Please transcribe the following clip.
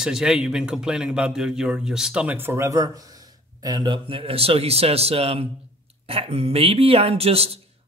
Says, hey, you've been complaining about your stomach forever. And so he says, maybe I'm just